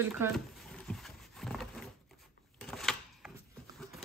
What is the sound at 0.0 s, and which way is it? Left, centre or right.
Speech, centre.